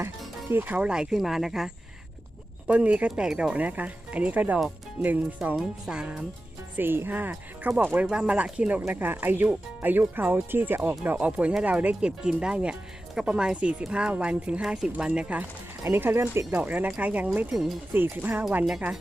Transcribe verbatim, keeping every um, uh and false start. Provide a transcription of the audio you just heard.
ที่เขาไหลขึ้นมานะคะ ต้นนี้ก็แตกดอกนะคะ อันนี้ก็ดอกหนึ่ง สอง สาม สี่ ห้าเขาบอกไว้ว่ามะระขี้นกนะคะ อายุอายุเขาที่จะออกดอกออกผลให้เราได้เก็บกินได้เนี่ยก็ประมาณ สี่สิบห้า วันถึง ห้าสิบ วันนะคะ อันนี้เขาเริ่มติดดอกแล้วนะคะ ยังไม่ถึง สี่สิบห้า วันนะคะ